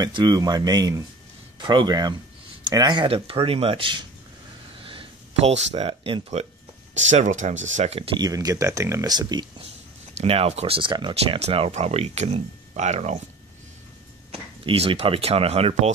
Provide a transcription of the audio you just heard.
Went through my main program, and I had to pretty much pulse that input several times a second to even get that thing to miss a beat. Now, of course, it's got no chance. Now it probably can, I don't know, easily probably count 100 pulses.